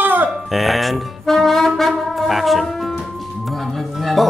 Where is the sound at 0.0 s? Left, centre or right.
Right.